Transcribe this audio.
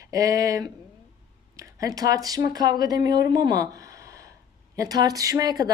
Hani tartışma kavga demiyorum ama ya tartışmaya kadar.